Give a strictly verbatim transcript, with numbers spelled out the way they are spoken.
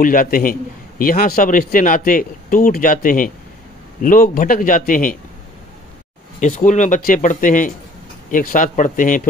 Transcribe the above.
जाते हैं। यहाँ सब रिश्ते नाते टूट जाते हैं, लोग भटक जाते हैं। स्कूल में बच्चे पढ़ते हैं, एक साथ पढ़ते हैं, फिर।